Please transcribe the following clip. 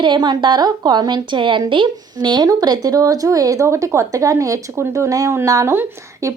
ఏమంటారో కామెంట్ చేయండి. నేను ప్రతిరోజు ఏదో ఒకటి కొత్తగా నేర్చుకుంటూనే ఉన్నాను.